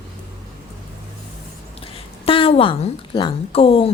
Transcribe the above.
ตาหวังหลังโกง